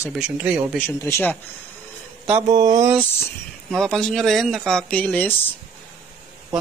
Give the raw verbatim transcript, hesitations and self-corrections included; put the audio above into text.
Sa version three o version three siya. Tapos, mapapansin nyo rin, naka-keyless.